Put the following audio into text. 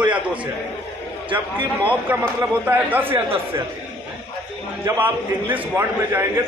या दो से अधिक, जबकि मॉब का मतलब होता है 10 या 10 से अधिक। जब आप इंग्लिश वर्ड में जाएंगे।